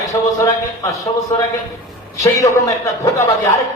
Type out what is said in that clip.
250 বছর আগে, 500 বছর আগে সেই রকম একটা ধোকাবাজি আরেক।